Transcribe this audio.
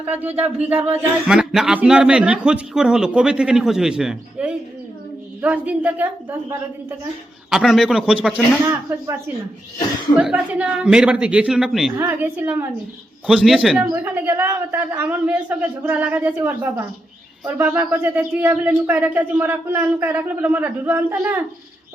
কাজও যা ভিগারও যায়। মানে না, আপনার মেয়ে নিখোঁজ কি করে হলো? কবে থেকে নিখোঁজ হয়েছে? এই 10 দিন থেকে, 10-12 দিন থেকে। আপনার মেয়ে কোনো খোঁজ পাচ্ছেন না? না, খোঁজ পাচ্ছি না, খোঁজ পাচ্ছি না। মেয়ের বাড়িতে গিয়েছিলেন আপনি? হ্যাঁ, গেছিলাম আমি। খোঁজ নিয়েছেন? গেছিলাম, ওইখানে গেলাম, তার আমার মেয়ের সঙ্গে ঝগড়া লাগা দিয়েছে ওর বাবা। ওর বাবা কছে যে তুই বলে নুকায় রেখেছি, মোরা কোনা নুকায় রাখলে বলে মোরা ঢুরু আনতে না।